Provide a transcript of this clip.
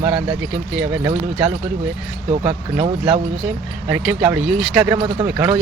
મારા અંદાજે, કેમ કે હવે નવી નવી ચાલુ કર્યું હોય તો કાંઈક નવું જ લાવવું જોશે એમ. અને કેમ કે આપણે ઇન્સ્ટાગ્રામમાં તો તમે ઘણો.